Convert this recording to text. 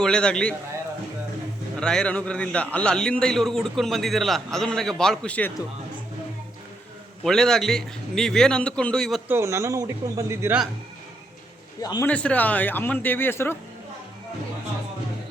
ಒಳ್ಳೇದಾಗಲಿ ರಾಯರ ಅನುಗ್ರಹದಿಂದ. ಅಲ್ಲ, ಅಲ್ಲಿಂದ ಇಲ್ಲಿವರೆಗೂ ಹುಡ್ಕೊಂಡು ಬಂದಿದ್ದೀರಲ್ಲ, ಅದು ನನಗೆ ಭಾಳ ಖುಷಿ ಆಯಿತು. ಒಳ್ಳೇದಾಗಲಿ. ನೀವೇನು ಅಂದುಕೊಂಡು ಇವತ್ತು ನನ್ನನ್ನು ಹುಡುಕೊಂಡು ಬಂದಿದ್ದೀರಾ. ಈ ಅಮ್ಮನ ಹೆಸರು, ಅಮ್ಮನ ದೇವಿ ಹೆಸರು?